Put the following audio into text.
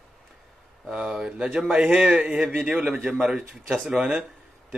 ይሄ ቪዲዮ ለጀማሪዎች ብቻ ስለሆነ።